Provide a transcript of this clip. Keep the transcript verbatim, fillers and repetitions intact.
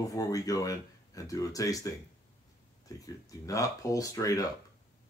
Before we go in and do a tasting. Take your, do not pull straight up.